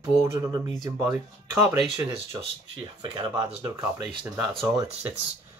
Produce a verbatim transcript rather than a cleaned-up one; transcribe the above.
Bordering on a medium body. Carbonation is just, yeah, forget about it. There's no carbonation in that at all. It's it's.